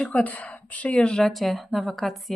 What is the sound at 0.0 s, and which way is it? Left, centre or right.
A woman's voice, centre.